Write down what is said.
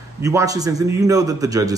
You watch these things and you know that the judges